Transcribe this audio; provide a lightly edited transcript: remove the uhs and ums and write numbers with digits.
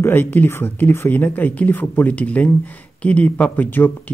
Ay kilifa yi nag ay kilifa politique lañ. Kii di Papa Diop.